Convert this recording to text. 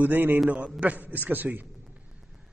Duudaynayno oo bef iska soo.